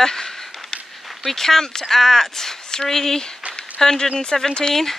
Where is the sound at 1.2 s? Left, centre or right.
Centre.